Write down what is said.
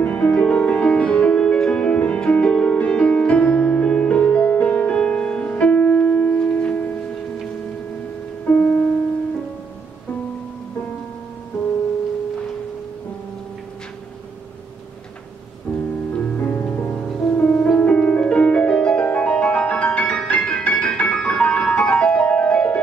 (no speech)